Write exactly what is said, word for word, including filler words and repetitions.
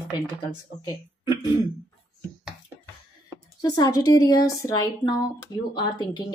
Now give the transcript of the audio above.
Pentacles. Okay. So Sagittarius, right now you are thinking.